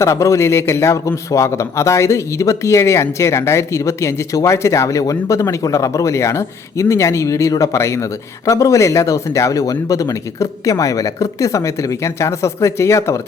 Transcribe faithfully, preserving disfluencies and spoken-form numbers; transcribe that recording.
Rubber വിലയിലേക്ക് എല്ലാവർക്കും സ്വാഗതം. അതായത് ഇരുപത്തിയേഴ് അഞ്ച് രണ്ടായിരത്തി ഇരുപത്തി അഞ്ച് ചൊവ്വാഴ്ച രാവിലെ ഒൻപത് മണിക്കുള്ള റബ്ബർ വിലയാണ് ഇന്ന് ഞാൻ ഈ വീഡിയോയിലൂടെ പറയുന്നത്. റബ്ബർ വില എല്ലാ ദിവസവും രാവിലെ ഒൻപത് മണിക്ക് കൃത്യമായ വില കൃത്യസമയത്ത് ലഭിക്കാൻ ചാനൽ സബ്സ്ക്രൈബ് ചെയ്യാത്തവർ.